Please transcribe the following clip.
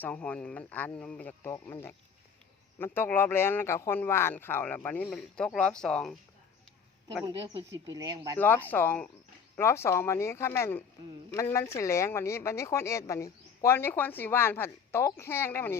สองหนมันอั้น มันบ่อยากตก มันตกรอบแรกแล้วก็คนหว่านข้าวแล้ว บัดนี้มันตกรอบสอง ถ้าเบิ่งเด้อ เพิ่นสิไปแล้งบ้าน รอบสอง รอบสองบัดนี้ คันแม่นมันสิแล้งบัดนี้ บัดนี้คนเอ็ดบัดนี้ ก่อนนี้คนสิหว่านผัดตกแฮงได้บัดนี้